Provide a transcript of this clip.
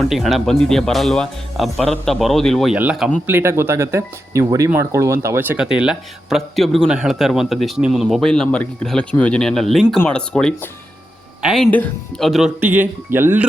ಅಕೌಂಟಿಗೆ ಹಣ ಬಂದಿದೆಯಾ, ಬರಲ್ವಾ, ಬರುತ್ತಾ ಬರೋದಿಲ್ವೋ ಎಲ್ಲ ಕಂಪ್ಲೀಟಾಗಿ ಗೊತ್ತಾಗುತ್ತೆ. ನೀವು ವರಿ ಮಾಡ್ಕೊಳ್ಳುವಂಥ ಅವಶ್ಯಕತೆ ಇಲ್ಲ. ಪ್ರತಿಯೊಬ್ಬರಿಗೂ ನಾನು ಹೇಳ್ತಾ ಇರುವಂಥದ್ದು ಎಷ್ಟು, ನಿಮ್ಮ ಮೊಬೈಲ್ ನಂಬರ್ಗೆ ಗೃಹಲಕ್ಷ್ಮಿ ಯೋಜನೆಯನ್ನು ಲಿಂಕ್ ಮಾಡಿಸ್ಕೊಳ್ಳಿ. ಆ್ಯಂಡ್ ಅದರೊಟ್ಟಿಗೆ ಎಲ್ಲರೂ.